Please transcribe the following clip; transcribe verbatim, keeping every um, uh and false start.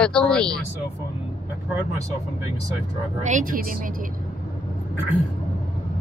I pride myself on I pride myself on being a safe driver. I think eighty it's limited.